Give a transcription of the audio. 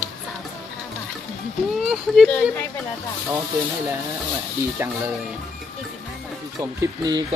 35 บาท เกินให้ไปแล้วจ้ะ อ๋อเกินให้แล้วแหมดีจังเลย อีก15 บาท ที่ชมคลิปนี้ก็